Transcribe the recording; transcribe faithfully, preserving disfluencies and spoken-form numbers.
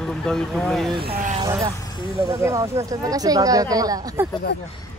तुमचा युट्यूबला येईल. हा, बघा दोघे मावशी बसतात बघा शेंगा विकायला.